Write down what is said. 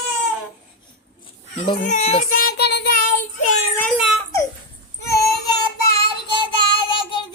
बघू बस. जायचंय मला.